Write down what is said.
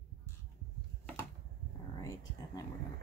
All right, and then we're going to